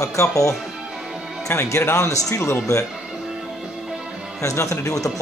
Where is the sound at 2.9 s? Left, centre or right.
Centre.